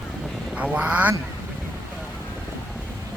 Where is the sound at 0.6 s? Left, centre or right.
Right.